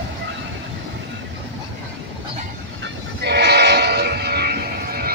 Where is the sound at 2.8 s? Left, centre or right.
Right.